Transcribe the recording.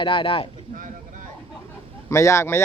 ได้ ไม่ยากไม่ยาก